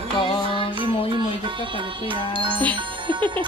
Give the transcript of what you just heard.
이모 이제 깎아줄 거야.